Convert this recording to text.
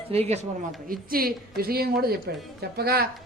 శ్రీకృష్ణ పరమాత్మ. ఇచ్చి విషయం కూడా చెప్పాడు. చెప్పగా